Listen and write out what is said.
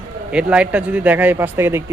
হেডলাইটটা যদি দেখাই এই পাশ থেকে দেখতে।